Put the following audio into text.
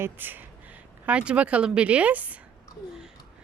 Evet. Hadi bakalım Beliz.